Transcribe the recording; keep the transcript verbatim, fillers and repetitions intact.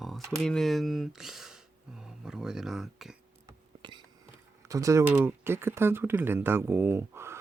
어, 소리는 어, 뭐라고 해야 되나, 이렇게, 이렇게 전체적으로 깨끗한 소리를 낸다고.